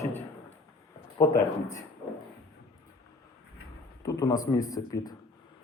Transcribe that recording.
По техніці. Тут у нас місце під